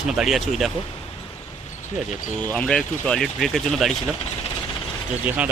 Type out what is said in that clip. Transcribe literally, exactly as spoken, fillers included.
দাঁড়িয়ে আছে ওই দেখো, ঠিক আছে। তো আমরা একটু টয়লেট ব্রেকের জন্য দাঁড়িয়েছিলাম, তো যেখানে।